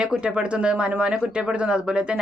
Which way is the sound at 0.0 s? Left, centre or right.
Right.